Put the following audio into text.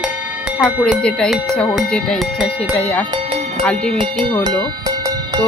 ঠাকুরের যেটা ইচ্ছা, ওর যেটা ইচ্ছা সেটাই আলটিমেটলি হলো। তো।